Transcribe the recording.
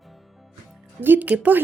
Дітки, погляньте.